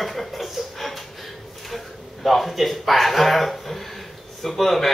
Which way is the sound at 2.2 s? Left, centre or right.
Centre.